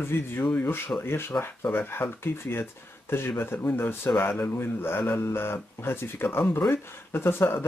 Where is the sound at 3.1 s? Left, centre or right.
Left.